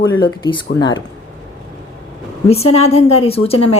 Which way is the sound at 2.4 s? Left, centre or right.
Left.